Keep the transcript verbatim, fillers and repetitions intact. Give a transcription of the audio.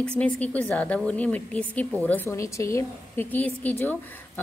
Mix में इसकी कोई ज़्यादा वो नहीं है, मिट्टी इसकी पोरस होनी चाहिए, क्योंकि इसकी जो।